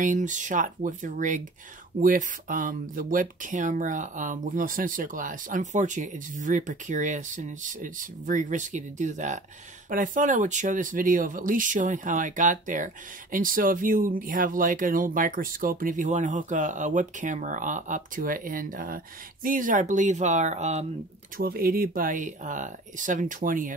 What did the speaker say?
Frames shot with the rig with the web camera with no sensor glass. Unfortunately, it's very precarious and it's very risky to do that. But I thought I would show this video of at least showing how I got there. And so if you have like an old microscope and if you want to hook a web camera up to it, and these I believe are 1280 by 720.